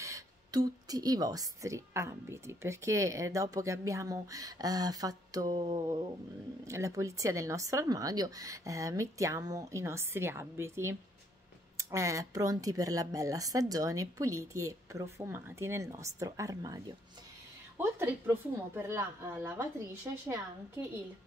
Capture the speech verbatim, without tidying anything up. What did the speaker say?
Tutti i vostri abiti, perché eh, dopo che abbiamo eh, fatto mm, la pulizia del nostro armadio, eh, mettiamo i nostri abiti eh, pronti per la bella stagione, puliti e profumati nel nostro armadio. Oltre il profumo per la uh, lavatrice c'è anche il